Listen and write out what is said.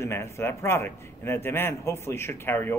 Demand for that product, and that demand hopefully should carry over.